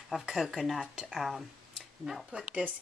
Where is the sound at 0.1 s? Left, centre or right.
Centre.